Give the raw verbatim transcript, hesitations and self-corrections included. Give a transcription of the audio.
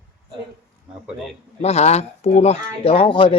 มาพอดี มาหาปูเนาะเดี๋ยวเราค่อยไป